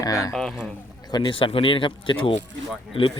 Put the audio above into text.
คนนี้ส่วนคนนี้นะครับจะถูกหรือ